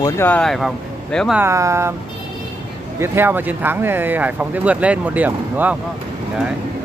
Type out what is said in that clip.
Muốn cho Hải Phòng nếu mà Viettel mà chiến thắng thì Hải Phòng sẽ vượt lên một điểm đúng không? Đấy.